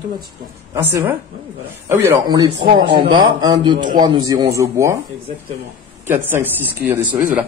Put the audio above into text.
Automatiquement. Ah, c'est vrai? Ouais, voilà. Ah oui, alors on les prend en bas. 1, 2, 3, nous irons au bois. Exactement. 4, 5, 6, cueillir des cerises, voilà.